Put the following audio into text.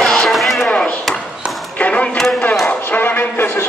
Sonidos que en un tiempo solamente se